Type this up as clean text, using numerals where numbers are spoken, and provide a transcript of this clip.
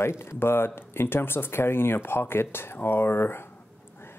Right? But in terms of carrying in your pocket or